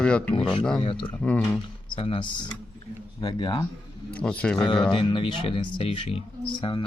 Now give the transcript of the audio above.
Клавіатура, да? Клавіатура. Угу. Це в нас VGA. Оцей VGA. Один новіший, один старіший. Це у